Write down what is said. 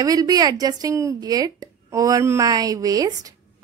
I will be adjusting it over my waist.